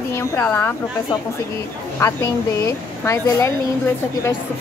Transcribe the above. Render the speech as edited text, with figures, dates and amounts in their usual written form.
Pra lá, para o pessoal conseguir atender. Mas ele é lindo, esse aqui veste super.